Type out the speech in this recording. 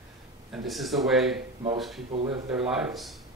And this is the way most people live their lives.